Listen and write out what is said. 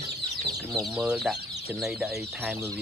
គឺមកមើលដាក់ចំណីដាក់អីថែម។